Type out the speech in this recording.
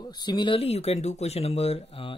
Similarly, you can do question number